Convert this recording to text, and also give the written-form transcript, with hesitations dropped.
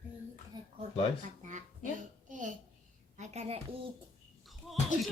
Slice? Yeah. I gonna eat.